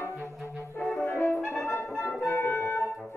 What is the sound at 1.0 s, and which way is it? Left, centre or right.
Brass instrument, left.